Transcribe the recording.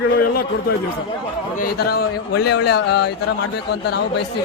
ಎಲ್ಲ ಕೊಡ್ತಾ ಇದ್ದೀವಿ ಸರ್. ಈ ಥರ ಒಳ್ಳೆ ಒಳ್ಳೆ ಈ ಥರ ಮಾಡಬೇಕು ಅಂತ ನಾವು ಬಯಸ್ತೀವಿ.